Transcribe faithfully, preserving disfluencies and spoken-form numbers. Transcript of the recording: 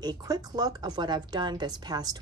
A quick look of what I've done this past